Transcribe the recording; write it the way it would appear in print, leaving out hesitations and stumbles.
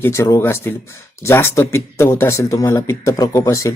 रोग असतील, जास्त पित्त होत असेल, तुम्हाला पित्त प्रकोप असेल.